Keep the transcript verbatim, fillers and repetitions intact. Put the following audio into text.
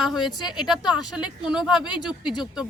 হয়েছে, এটা তো আসলে কোনোভাবেই যুক্তিযুক্ত।